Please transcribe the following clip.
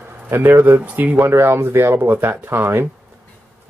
And there are the Stevie Wonder albums available at that time.